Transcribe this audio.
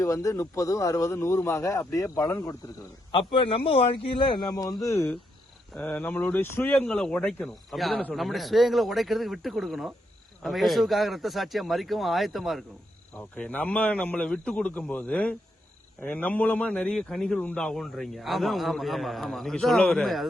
வந்து 30, 60, 100மாக அப்படியே பலன் கொடுத்திருக்கிறது. அப்ப நம்ம வாழ்க்கையில நம்ம வந்து நம்மளுடைய சுயங்களை உடைக்கணும் அப்படிதானே சொல்றீங்க? நம்முடைய சுயங்களை உடைக்கிறதுக்கு விட்டு கொடுக்கணும். நம்ம இயேசுவுக்காக ரத்த சாட்சியா மரிக்கவும் ஆயத்தமா இருக்கணும். ஓகே, நம்ம நம்மளை விட்டு கொடுக்கும் போது நம்ம மூலமா நிறைய கனிகள் உண்டாகும்ன்றீங்க. அதான் உங்களுடைய நீங்க சொல்ல வர.